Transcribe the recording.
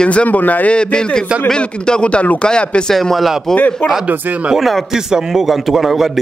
Nzembo na ye Bill Clinton kuta luka ye, apesa ye mwa la po adose. Mpo na artiste ya mboka, en tout cas nayoka.